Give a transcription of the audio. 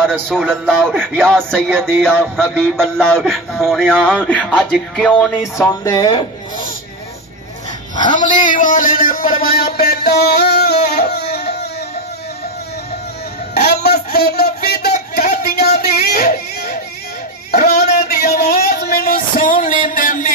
रसूल अल्लाह, या सैयदी या हबीब अल्लाह, सोहणिया अज क्यों नहीं सौंदे? हमली वाले ने फरमाया बेटा ए मस्जिद नबी दे कैदियां दी रोने दी आवाज मैनू सुन नहीं देंदी।